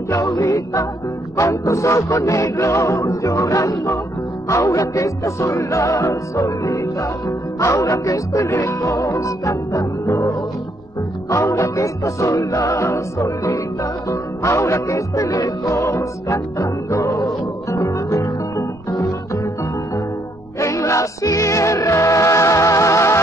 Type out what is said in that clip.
Ahorita, con tus ojos negros llorando, ahora que estás sola, solita, ahora que estoy lejos cantando, ahora que estás sola, solita, ahora que estoy lejos cantando. En la sierra.